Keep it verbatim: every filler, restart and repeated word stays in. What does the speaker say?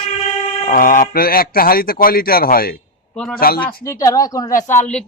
আহ, আপনার একটা হাঁড়িতে কয় লিটার হয়? কোনোটা পাঁচ লিটার হয়, কোনোটা চার লিটার।